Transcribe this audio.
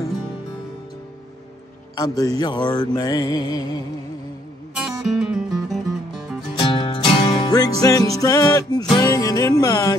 I'm the yard man. Briggs and Stratton's ringing in my